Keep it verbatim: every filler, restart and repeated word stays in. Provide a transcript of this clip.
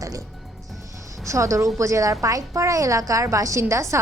সদর উপজেলার পাইকপাড়া এলাকার বাসিন্দা।